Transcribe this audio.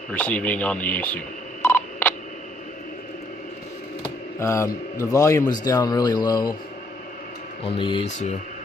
Receiving on the Yaesu. The volume was down really low on the Yaesu.